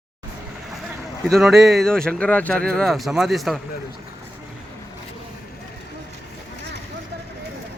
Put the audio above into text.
ಇದು ನೋಡಿ, ಇದು ಶಂಕರಾಚಾರ್ಯರ ಸಮಾಧಿ ಸ್ಥಳ.